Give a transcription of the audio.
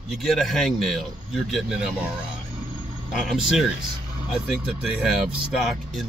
You get a hangnail, you're getting an MRI. I'm serious. I think that they have stock in